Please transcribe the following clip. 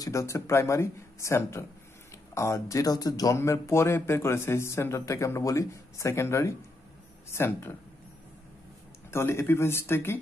সেটা হচ্ছে primary centre. আর যেটা হচ্ছে জন্মের পরে অ্যাপিয়ার করে সেই সেন্টারটাকে আমরা বলি সেকেন্ডারি সেন্টার। তাহলে এপিফাইসিসটা কি?